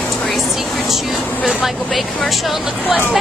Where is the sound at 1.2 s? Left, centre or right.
Left.